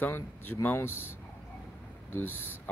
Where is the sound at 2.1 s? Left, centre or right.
Left.